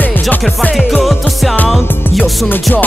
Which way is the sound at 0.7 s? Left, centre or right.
Centre.